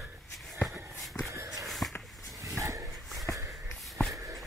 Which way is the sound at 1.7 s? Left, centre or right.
Centre.